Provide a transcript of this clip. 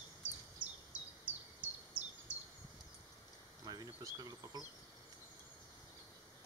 Mai vine pescarile pe acolo?